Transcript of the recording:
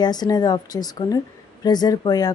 Gas అనేది of చేసుకొని pressure పోయాక.